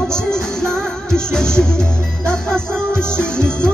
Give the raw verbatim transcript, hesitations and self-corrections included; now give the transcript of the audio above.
起来学习，那把手心。